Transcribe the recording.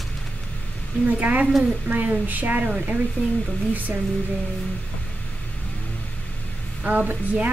And like, I have my own shadow and everything. The leaves are moving. But yeah,